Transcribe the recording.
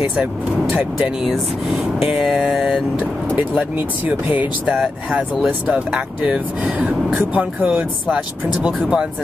Case I typed Denny's, and it led me to a page that has a list of active coupon codes slash printable coupons.